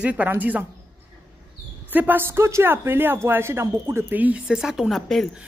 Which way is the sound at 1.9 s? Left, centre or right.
Right.